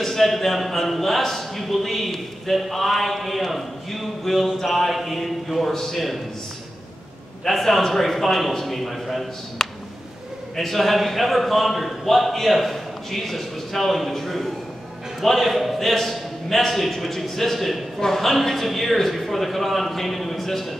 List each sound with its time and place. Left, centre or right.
0.0 s a man's voice: centre
7.4 s a man's voice: centre
9.6 s a sound: centre
10.5 s a man's voice: centre